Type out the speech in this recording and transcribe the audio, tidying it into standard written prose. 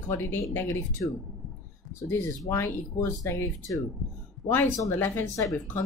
Coordinate negative 2. So this is y equals negative 2. Y is on the left hand side with